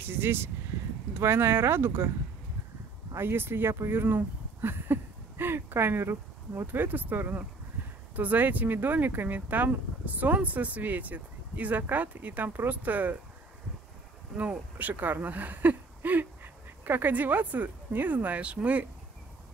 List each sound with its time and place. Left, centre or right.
0.0 s speech: right
3.2 s speech: right
14.3 s speech: right